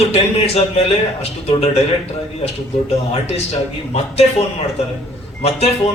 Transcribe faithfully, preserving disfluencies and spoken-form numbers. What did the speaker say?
Ten minutes ಆದ್ಮೇಲೆ ಅಷ್ಟು ದೊಡ್ಡ ಡೈರೆಕ್ಟರ್ ಆಗಿ, ಅಷ್ಟು ದೊಡ್ಡ ಆರ್ಟಿಸ್ಟ್ ಆಗಿ ಮತ್ತೆ ಫೋನ್ ಮಾಡ್ತಾರೆ, ಮತ್ತೆ ಫೋನ್.